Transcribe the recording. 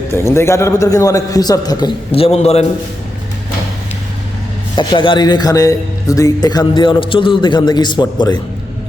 কিন্তু এই গাড়িটার ভিতরে কিন্তু অনেক ফিচার থাকে। যেমন ধরেন একটা গাড়ির এখানে যদি এখান দিয়ে অনেক চলতে চলতে এখান থেকে স্পট পড়ে।